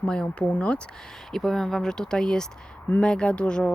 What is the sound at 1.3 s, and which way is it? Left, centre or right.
Speech, centre.